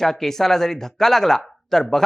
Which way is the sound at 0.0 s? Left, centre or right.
Centre.